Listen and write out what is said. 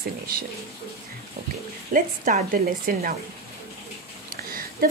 Vaccination. Okay, let's start the lesson now. The